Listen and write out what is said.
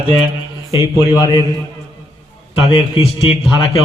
এই পরিবারের তাদের কৃষ্টির ধারাকে।